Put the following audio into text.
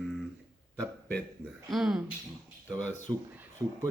ตับเป็ดนะ แต่ว่าสุกสุกพอ